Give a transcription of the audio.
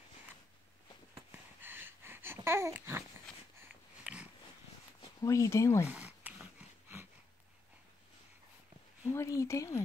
What are you doing? What are you doing?